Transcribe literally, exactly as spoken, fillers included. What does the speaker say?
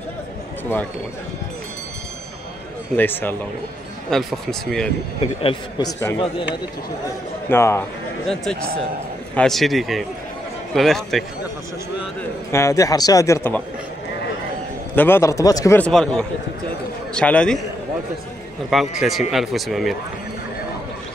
تبارك الله، الله يسهل الله. ألف وخمسمية هذه، هذه ألف وسبعمية. نعم إذا انت كسر هادشي اللي كاين، الله يخطيك. هادي حرشه، هادي رطبه. دابا هاد الرطبة تكبر تبارك الله. شحال هادي؟ أربعة وثلاثين ألف وسبعمية.